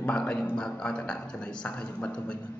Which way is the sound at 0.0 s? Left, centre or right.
Centre.